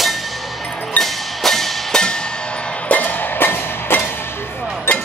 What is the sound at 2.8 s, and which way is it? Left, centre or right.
Music, left.